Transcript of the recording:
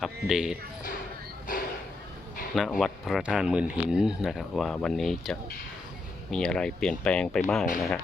อัปเดตณวัดพระธาตุหมื่นหินนะครับว่าวันนี้จะ มีอะไรเปลี่ยนแปลงไปบ้างนะฮะ